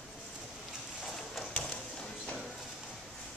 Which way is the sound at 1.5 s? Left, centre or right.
Centre.